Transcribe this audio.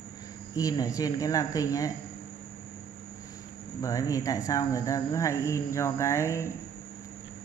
In ở trên cái la kinh ấy. Bởi vì tại sao người ta cứ hay in cho cái.